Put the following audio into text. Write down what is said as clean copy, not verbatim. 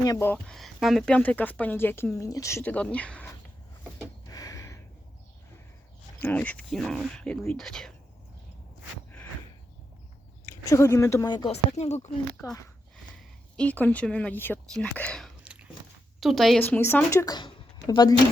Bo mamy piątek, a w poniedziałek minie 3 tygodnie. No już wcinam, jak widać. Przechodzimy do mojego ostatniego królika i kończymy na dziś odcinek. Tutaj jest mój samczyk, wadliwy.